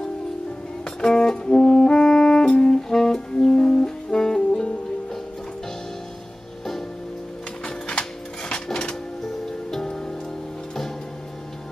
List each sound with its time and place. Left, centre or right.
0.8 s music: centre
7.6 s a sound: left
9.5 s music: centre